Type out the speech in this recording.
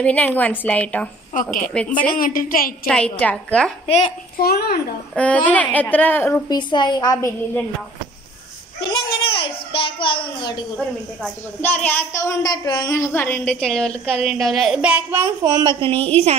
പിന്നെ ഞങ്ങൾക്ക് മനസ്സിലായിട്ടോ. ഓക്കെ, ഇവിടെ അങ്ങോട്ട് ടൈറ്റ് ആക്കുക. ഫോണുണ്ടോ? ഇതിന് എത്ര റുപ്പീസായി ആ ബില്ലിലുണ്ടാവും? പിന്നെ അങ്ങനെ ബാക്ക് ഭാഗം ഒന്ന് കാട്ടി കൊടുക്കും. ഒരു മിനിറ്റ് കാട്ടി കൊടുക്കാം. ഇതറിയാത്ത കൊണ്ടാട്ടോ അങ്ങനെ പറയുന്നുണ്ട്, ചിലവർക്ക് അറിയണ്ടാവില്ല. ബാക്ക് ഭാഗം ഫോൺ വെക്കണേ ഈ.